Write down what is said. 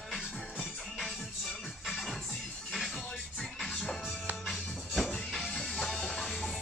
怎麼欣賞，還是期待正常。